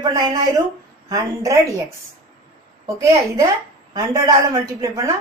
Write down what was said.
பண்ணா என்ன ஆயிரும்? 100x. Okay, இதை 100ஆல மல்டிப்ளை பண்ணா.